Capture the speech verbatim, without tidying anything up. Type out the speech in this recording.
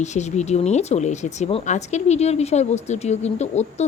বিশেষ ভিডিও নিয়ে চলে এসেছি এবং আজকের ভিডিওর বিষয়বস্তুটিও কিন্তু অত্যন্ত।